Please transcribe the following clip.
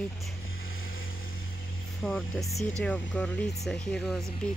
For the city of Gorlice, here was big